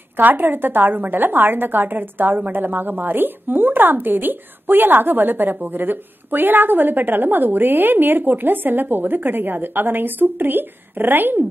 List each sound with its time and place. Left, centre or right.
0.2 s a woman's voice: right